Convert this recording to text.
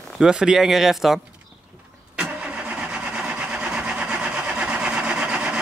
Doe even die enge ref dan.